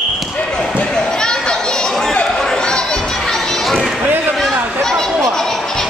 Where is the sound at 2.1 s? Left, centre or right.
Centre.